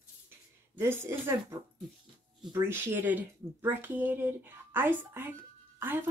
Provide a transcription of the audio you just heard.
This is a brecciated. I have